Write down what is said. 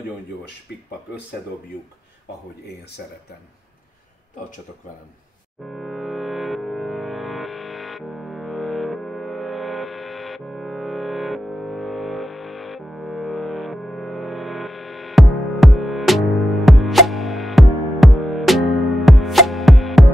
Nagyon gyors, pikpak összedobjuk, ahogy én szeretem. Tartsatok velem!